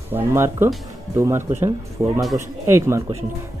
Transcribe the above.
1 mark, 2 mark question, 4 mark question, 8 mark question.